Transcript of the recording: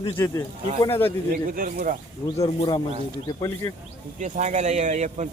जातीचे ते ही कोण्या जातीचे ते? गुजर मुरा. गुजर मुरामध्ये येते ते. पलीकडे? ते सांगायला 1.